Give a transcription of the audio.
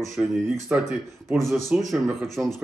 И, кстати, пользуясь случаем, я хочу вам сказать,